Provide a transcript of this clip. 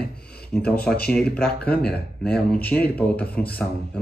Então só tinha ele pra câmera, né? Eu não tinha ele pra outra função.